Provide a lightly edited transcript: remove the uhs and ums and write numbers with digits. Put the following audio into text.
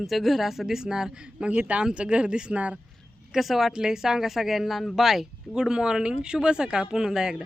घर असं दिसणार, मग इथं आमचं घर दिसणार. कसं वाटलंय सांगा सगळ्यांना. Bye, good morning, शुभ सकाळ पुन्हा एकदा.